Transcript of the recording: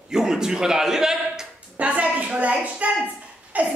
Junge, ziehen alle weg! Das sage ich ja längstens. Es